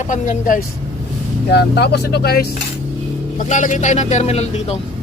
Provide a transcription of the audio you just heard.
Japan yan guys. Yan. Tapos ito guys, maglalagay tayo ng terminal dito.